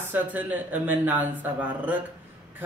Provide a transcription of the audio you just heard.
ሐሰትን የምናንጸባርቅ።